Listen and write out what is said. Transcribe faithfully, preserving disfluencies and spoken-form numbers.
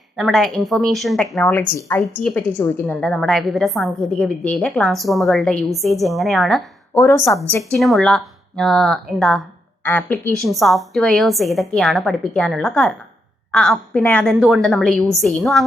നമ്മുടെ information technology I ടിയെ പറ്റി ചോദിക്കുന്നുണ്ട്. നമ്മുടെ വിവര സാങ്കേതിക വിദ്യയിലെ ക്ലാസ് റൂമുകളുടെ യൂസേജ് എങ്ങനെയാണ്, ഓരോ സബ്ജക്റ്റിനുമുള്ള എന്താ ആപ്ലിക്കേഷൻ സോഫ്റ്റ്വെയർസ് ഏതൊക്കെയാണ് പഠിപ്പിക്കാനുള്ള കാരണം, പിന്നെ അതെന്തുകൊണ്ട് നമ്മൾ യൂസ് ചെയ്യുന്നു.